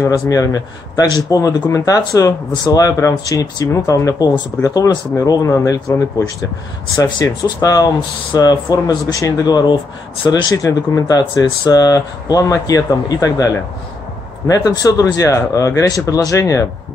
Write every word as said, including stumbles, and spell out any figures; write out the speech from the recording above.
Размерами. Также полную документацию высылаю прямо в течение пяти минут, она у меня полностью подготовлена, сформирована на электронной почте. Со всем суставом, с формой заключения договоров, с разрешительной документацией, с план-макетом и так далее. На этом все, друзья. Горячее предложение.